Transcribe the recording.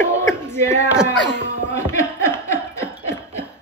Down.